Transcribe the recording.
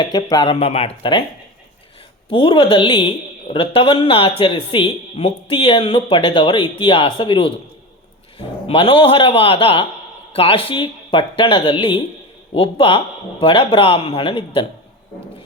ಪ್ರಾರಂಭ ಮಾಡ್ತಾರೆ. ಪೂರ್ವದಲ್ಲಿ ವ್ರತವನ್ನಾಚರಿಸಿ ಮುಕ್ತಿಯನ್ನು ಪಡೆದವರ ಇತಿಹಾಸವಿರುವುದು. ಮನೋಹರವಾದ ಕಾಶಿ ಪಟ್ಟಣದಲ್ಲಿ ಒಬ್ಬ ಬಡ ಬ್ರಾಹ್ಮಣನಿದ್ದನು.